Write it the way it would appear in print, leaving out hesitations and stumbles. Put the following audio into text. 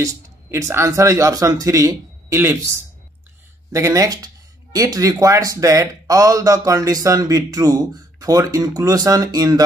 Its answer is option 3, ellipse. देखिए next, it requires that all the condition be true for inclusion in the